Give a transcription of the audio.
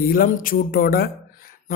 இளம் சூட்டோட.